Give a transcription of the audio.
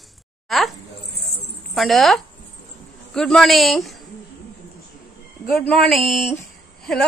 Pandu, good morning. Good morning. Hello.